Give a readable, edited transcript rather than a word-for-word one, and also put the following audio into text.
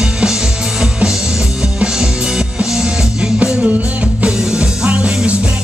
You've been elected, highly respected.